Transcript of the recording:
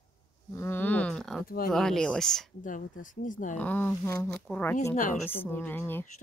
Вот, отвалилась. Да, вот не знаю. Ага, аккуратненько не знаю, что с ними они. Что.